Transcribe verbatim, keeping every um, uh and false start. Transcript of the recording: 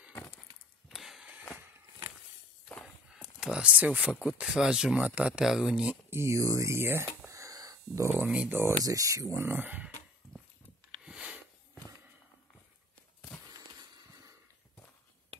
Traseu făcut la jumătatea lunii iulie două mii douăzeci și unu.